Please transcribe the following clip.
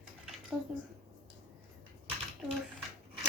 Dur. Dur.